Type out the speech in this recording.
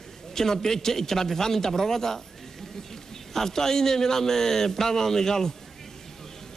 Και να πεθάνουν τα πρόβατα. Αυτό είναι, μιλάμε, πράγμα μεγάλο.